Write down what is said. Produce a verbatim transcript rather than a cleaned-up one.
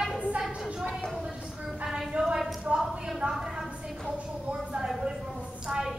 I consent to joining a religious group, and I know I probably am not gonna have the same cultural norms that I would in normal society.